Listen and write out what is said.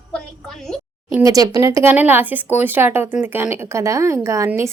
ఇంకా చెప్పినట్టుగానే last school start అవుతుంది కానీ కదా, ఇంకా అన్ని.